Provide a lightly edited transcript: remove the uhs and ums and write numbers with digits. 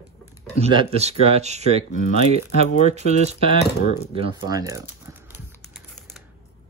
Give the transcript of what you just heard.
That the scratch trick might have worked for this pack. We're going to find out.